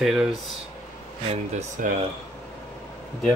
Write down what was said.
Potatoes and this dip.